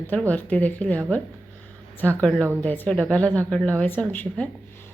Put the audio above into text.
नंतर वरती देखील यावर झाकण लावून द्यायचं. डब्याला झाकण लावायचं आणि शिवाय.